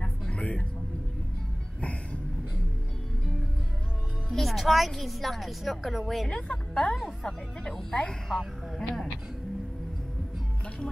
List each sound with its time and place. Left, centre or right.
0.0 s a sound: left
4.3 s a woman's voice: centre
6.2 s speech: centre